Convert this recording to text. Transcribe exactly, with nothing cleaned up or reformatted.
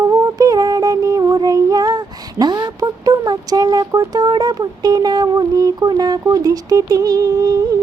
ఊపిరాడని ఊరయ్యా, నా పుట్టు మచ్చలకు తోడబుట్టినావు, నీకు నాకు దిష్టి తీ.